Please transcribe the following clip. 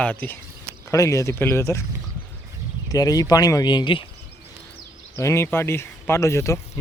હતી, ખડેલી હતી પેલું વેતર, ત્યારે એ પાણીમાં વી ગઈ. તો એની પાડી પાડો જ હતો.